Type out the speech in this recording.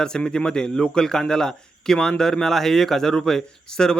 समितीमध्ये लोकल कांद्याला किमान दर मिळाला आहे 1000 रुपये. सर्व.